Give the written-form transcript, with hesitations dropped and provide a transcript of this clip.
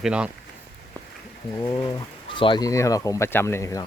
พี่น้อง โอ้ซอยที่นี่สำหรับผมประจำเลยพี่น้อง